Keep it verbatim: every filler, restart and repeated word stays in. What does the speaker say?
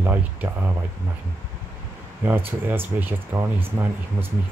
Leichte Arbeit machen. Ja, zuerst will ich jetzt gar nichts machen. Ich muss mich